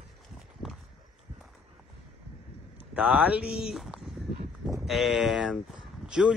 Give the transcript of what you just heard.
Tali and Julie.